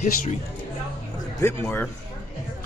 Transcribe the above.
History. A bit more.